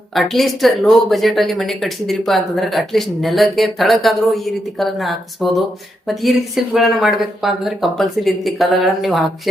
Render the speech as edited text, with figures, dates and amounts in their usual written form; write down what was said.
At least low budget ಅಲ್ಲಿ ಮನೆ ಕಟ್ಸಿದ್ರಿಪ್ಪ ಅಂತಂದ್ರೆ ಅಟ್ಲೀಸ್ಟ್ ನೆಲಕ್ಕೆ ತಳಕಾದ್ರೂ ಈ ರೀತಿ ಕಲ್ಲನ್ನ ಹಾಕಿಸ್ಬೋದು. ಮತ್ತೆ ಈ ರೀತಿ ಶಿಲ್ಪಗಳನ್ನ ಮಾಡ್ಬೇಕಪ್ಪ ಅಂತಂದ್ರೆ ಕಂಪಲ್ಸರಿ ಈ ರೀತಿ ಕಲ್ಲುಗಳನ್ನ ನೀವು ಹಾಕ್ಸಿ.